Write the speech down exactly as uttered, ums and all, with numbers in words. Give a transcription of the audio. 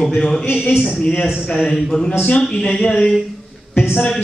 Pero esa es mi idea acerca de la impugnación y la idea de pensar.